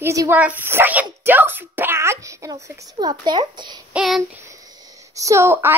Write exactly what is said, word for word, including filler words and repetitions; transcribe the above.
Because you are a freaking douchebag, and I'll fix you up there. And so I.